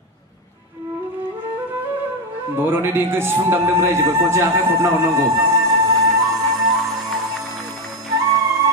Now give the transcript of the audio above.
बर'नि देंखो सिफुं दामदों रायजोफोर, खनसे आखाइ खबना हरनांगौ।